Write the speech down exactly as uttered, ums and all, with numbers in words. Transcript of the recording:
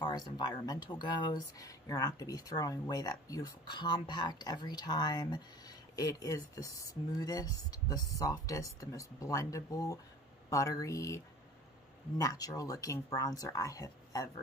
Far as environmental goes, you're not gonna be throwing away that beautiful compact every time. It is the smoothest, the softest, the most blendable, buttery, natural looking bronzer I have ever